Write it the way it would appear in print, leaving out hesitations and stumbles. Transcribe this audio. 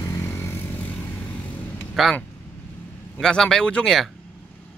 Kang, nggak sampai ujung ya?